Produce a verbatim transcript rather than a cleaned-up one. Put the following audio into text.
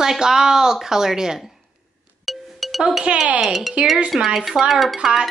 Like all colored in. Okay, here's my flower pot.